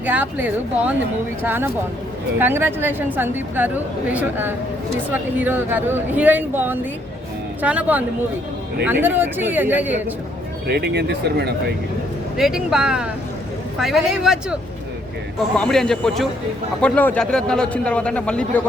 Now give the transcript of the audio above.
Gap లేదు, బాగుంది movie, చాలా బాగుంది. కంగ్రాచులేషన్ సందీప్ గారు, విశ్వ హీరో గారు, హీరోయిన్ బాగుంది, చాలా బాగుంది మూవీ. అందరూ వచ్చి ఎంజాయ్ చేయొచ్చు. రేటింగ్ ఎంత ఇస్తారు మేడం 5కి? రేటింగ్ 5 అయినా ఇవ్వచ్చు. ఓకే. ఒక కామెడీ అని చెప్పొచ్చు. అప్పట్లో జాతిరత్నాలు వచ్చిన తర్వాత అంటే మళ్ళీ ఇప్పుడు ఒక